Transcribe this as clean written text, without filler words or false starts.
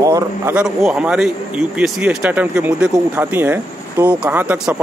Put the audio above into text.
और अगर वो हमारे यूपीएससी एक्स्ट्रा के मुद्दे को उठाती हैं तो कहाँ तक सफल।